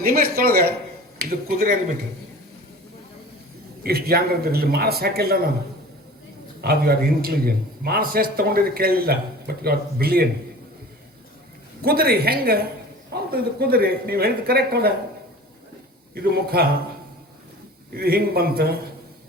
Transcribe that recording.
ನಿಮಿಷದೊಳಗೆ ಇದು ಕುದುರೆ ಅಂದ್ಬಿಟ್ರು. ಇಷ್ಟು ಜಾಗ್ರತೆ ಇಲ್ಲಿ ಮಾರ್ಕ್ಸ್ ಹಾಕಿಲ್ಲ ನಾನು. ಅದು you are intelligent. Marks ಎಷ್ಟು ತೊಗೊಂಡಿದ್ದು ಕೇಳಲಿಲ್ಲ, but you are brilliant. ಕುದುರೆ ಹೆಂಗೆ? ಹೌದು, ಇದು ಕುದುರೆ, ನೀವು ಹೇಳಿದ್ದು ಕರೆಕ್ಟ್ ಅದ. ಇದು ಮುಖ, ಇದು ಹಿಂಗೆ ಬಂತ.